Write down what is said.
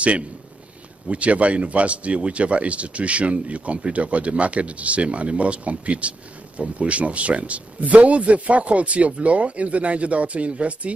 Same. Whichever university, whichever institution you compete, because the market is the same and you must compete from position of strength. Though the Faculty of Law in the Niger Delta University